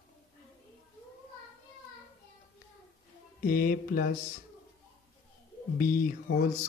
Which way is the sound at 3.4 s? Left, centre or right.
Left.